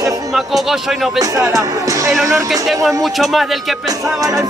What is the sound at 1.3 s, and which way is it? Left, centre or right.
Speech, right.